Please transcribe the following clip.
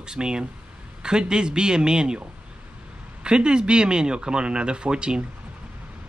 Man. Could this be a manual? Could this be a manual? Come on, another 14.